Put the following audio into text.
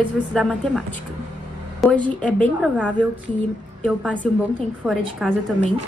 Vou estudar matemática. Hoje é bem provável que eu passe um bom tempo fora de casa também.